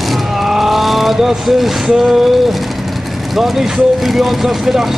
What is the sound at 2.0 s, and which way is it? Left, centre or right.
Speech, centre.